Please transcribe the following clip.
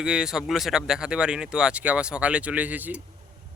সবগুলো সেট দেখাতে পারিনি, তো আজকে আবার সকালে চলে এসেছি।